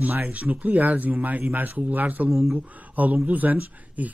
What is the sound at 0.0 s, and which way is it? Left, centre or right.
Speech, right.